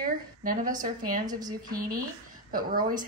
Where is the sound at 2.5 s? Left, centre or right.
Right.